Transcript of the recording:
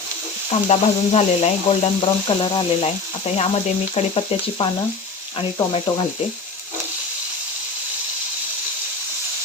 कांदा भाजून झालेला आहे, golden brown colour आलेला आहे. आता ह्यामध्ये मी कढीपत्त्याची पानं आणि टोमॅटो घालते.